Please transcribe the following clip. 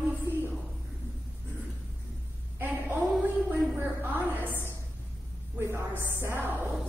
We feel. And only when we're honest with ourselves.